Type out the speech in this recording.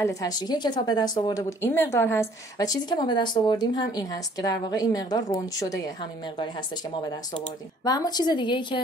تشریحی کتاب به دست آورده بود این مقدار هست و چیزی که ما به دست آوردیم هم این هست که در واقع این مقدار round شده همین مقداری هستش که ما به دست آوردیم. و اما چیز دیگه ای که.